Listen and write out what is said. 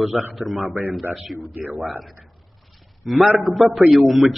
دوزخ تر مابین داسې یو دیوال دی. مرګ به په یو.